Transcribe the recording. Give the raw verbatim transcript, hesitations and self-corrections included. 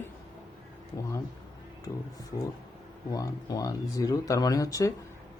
One two four one one zero, তার মানে হচ্ছে।